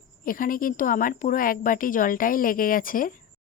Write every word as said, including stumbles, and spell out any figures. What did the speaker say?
এখানে কিন্তু আমার পুরো এক বাটি জলটাই লেগে গেছে।